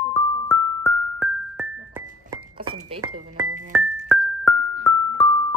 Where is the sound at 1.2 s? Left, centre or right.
Centre.